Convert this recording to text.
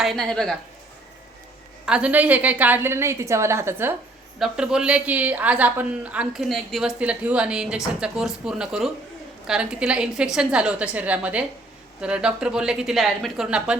आहे ना, हे बघा, अजूनही हे काही काढलेलं नाही तिच्यावाल्या हाताचं. डॉक्टर बोलले की आज आपण आणखीन एक दिवस तिला ठेवू आणि इंजेक्शनचा कोर्स पूर्ण करू, कारण की तिला इन्फेक्शन झालं होतं शरीरामध्ये. तर डॉक्टर बोलले की तिला ॲडमिट करून आपण.